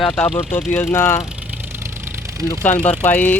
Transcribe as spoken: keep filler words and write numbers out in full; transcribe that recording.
ताबडतोब योजना, नुकसान भरपाई.